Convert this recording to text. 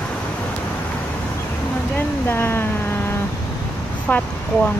Maganda. Fat Kwong.